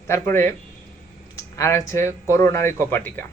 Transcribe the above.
তারপরে আর আছে করোনারি কপাটিকা।